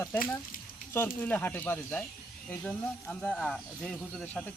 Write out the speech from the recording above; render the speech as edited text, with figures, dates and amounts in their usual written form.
তাই না, চরকুইলে হাটে পারে যায়। এই জন্য আমরা যে হুজুরের সাথে।